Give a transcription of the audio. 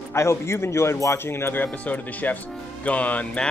I hope you've enjoyed watching another episode of The Chef's Gone Mad.